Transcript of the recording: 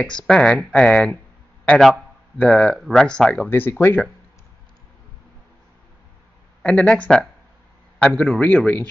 Expand and add up the right side of this equation. And the next step, I'm going to rearrange.